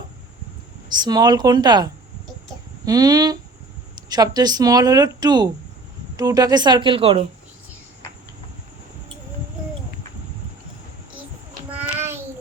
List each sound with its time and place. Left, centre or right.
1.0 s speech: centre
11.7 s child singing: centre